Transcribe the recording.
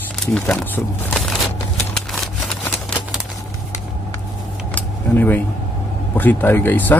Singkang soup. Anyway, proceed tayo guys sa